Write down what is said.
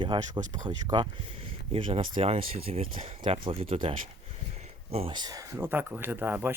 Вдягаєш якогось пуховичка і вже на стоянці тобі тепло від одежі. Ось. Ну так виглядає. Бачите.